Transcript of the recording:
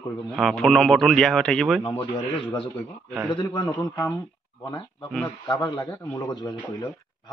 কৰিব মোক। ফোন নম্বৰটো দিয়া হৈ থাকিবই। নম্বৰ দিয়া থাকিব, যোগাযোগ কৰিব। এতিয়া যদি কোনোবা নতুন ফাৰ্ম বনায় বা কোনোবা কাৰোবাক লাগে, মোৰ লগত যোগাযোগ কৰিলে।